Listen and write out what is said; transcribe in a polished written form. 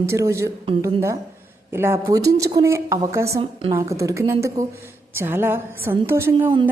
మంచి రోజు ఉంటుందా? ఇలా పూజించుకునే అవకాశం నాకు దొరికినందుకు చాలా సంతోషంగా ఉంది.